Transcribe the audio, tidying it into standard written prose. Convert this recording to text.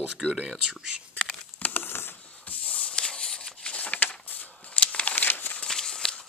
Both good answers.